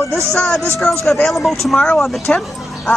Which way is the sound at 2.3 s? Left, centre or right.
Centre.